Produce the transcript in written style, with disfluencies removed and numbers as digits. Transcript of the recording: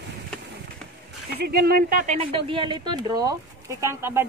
Sisidngon mo hin tatay, nagdaog hiya Lito Draw. Tikang Abad